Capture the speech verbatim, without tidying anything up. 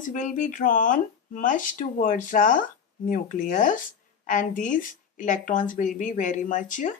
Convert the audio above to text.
Will be drawn much towards the nucleus and these electrons will be very much